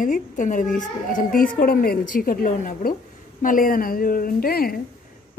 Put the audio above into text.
తొందరగా అసలు తీసుకోవడం లేదు చీకట్లో ఉన్నప్పుడు. మళ్ళీ ఏదైనా ఉంటే.